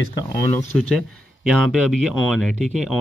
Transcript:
इसका on off switch है, यहाँ पे अभी ये ऑन है, ठीक है।